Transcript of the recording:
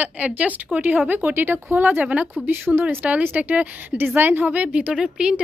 Adjust কোটি হবে, কোটিটা খোলা যাবে না, খুবই সুন্দর স্টাইলিশ একটা ডিজাইন হবে, ভিতরের প্রিন্ট।